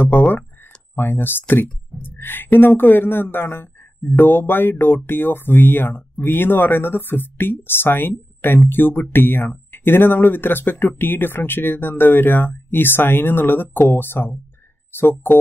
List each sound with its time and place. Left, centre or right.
0.9 s speech: left